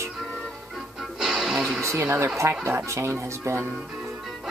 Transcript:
And as you can see, another PACDOT chain has been